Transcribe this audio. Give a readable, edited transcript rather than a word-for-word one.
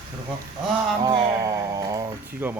들어가. 아, 안 돼. 아, 기가.